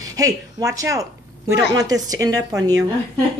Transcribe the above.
Hey, watch out. We don't want this to end up on you.